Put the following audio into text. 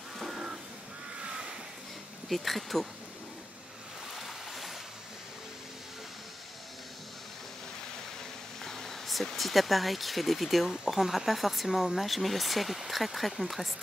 Il est très tôt. Ce petit appareil qui fait des vidéos rendra pas forcément hommage, mais le ciel est très très contrasté.